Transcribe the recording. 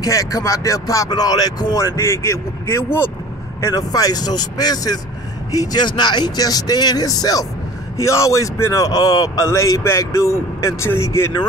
Cat come out there popping all that corn and then get whooped in a fight. So Spence is, he just staying himself. He always been a laid back dude until he get in the